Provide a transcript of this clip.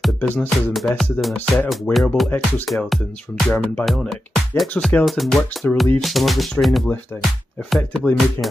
The business has invested in a set of wearable exoskeletons from German Bioniq. The exoskeleton works to relieve some of the strain of lifting, effectively making a